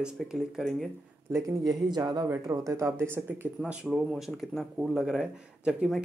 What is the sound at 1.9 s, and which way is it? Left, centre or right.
Speech, right.